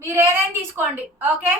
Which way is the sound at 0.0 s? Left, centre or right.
Right.